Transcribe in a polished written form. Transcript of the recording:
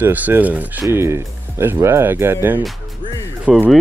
Still selling it. Shit. Let's ride, goddammit. For real. For real.